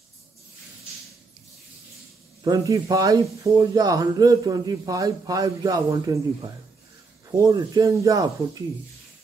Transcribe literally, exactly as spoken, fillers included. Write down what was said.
Twenty five four za hundred, twenty five five za one twenty five, four ten za forty.